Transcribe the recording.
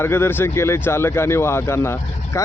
मार्गदर्शन केले चालक आणि वाहकांना. काय?